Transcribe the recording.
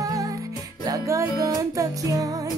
La garganta.